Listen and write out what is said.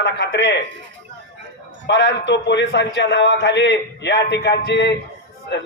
खात्री आहे. परंतु पोलिसांच्या नावाखाली या ठिकाणची.